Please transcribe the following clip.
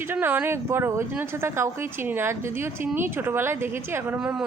এটা না অনেক বড়, ওই জন্য ছাতা কাউকেই চিনি না। আর যদিও চিনি, ছোটোবেলায় দেখেছি, এখন আমার মনে।